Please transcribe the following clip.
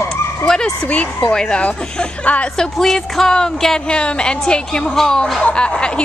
What a sweet boy, though. So please come get him and take him home.